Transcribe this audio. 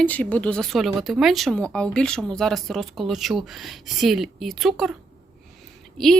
Менший буду засолювати в меншому, а у більшому зараз розколочу сіль і цукор. І